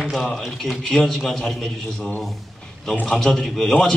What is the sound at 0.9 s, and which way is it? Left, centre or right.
Speech, centre.